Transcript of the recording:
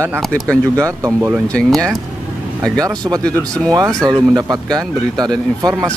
Dan aktifkan juga tombol loncengnya agar sobat YouTube semua selalu mendapatkan berita dan informasi.